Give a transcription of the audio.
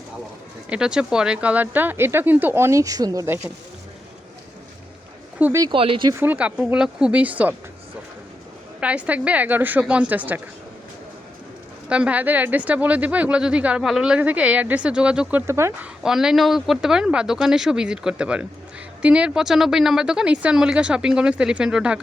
এটা হচ্ছে পরের কালারটা, এটা কিন্তু অনেক সুন্দর দেখেন, খুবই কোয়ালিটিফুল, কাপড়গুলো খুবই সফট। প্রাইস থাকবে 1150 টাকা। তো আমি ভাইয়াদের অ্যাড্রেসটা বলে দিব, এগুলো যদি কারো ভালো লাগে থাকে এই অ্যাড্রেসে যোগাযোগ করতে পারেন, অনলাইনেও করতে পারেন বা দোকানে এসেও ভিজিট করতে পারেন। 3-এর 95 নাম্বার দোকান, Eastern Mallika shopping complex, Elephant Road, Dhaka.